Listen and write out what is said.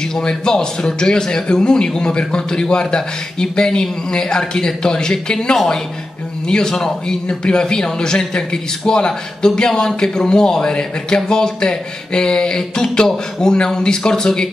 Come il vostro, Gioiosa è un unicum per quanto riguarda i beni architettonici e che noi, io sono in prima fila un docente anche di scuola, dobbiamo anche promuovere, perché a volte è tutto un discorso che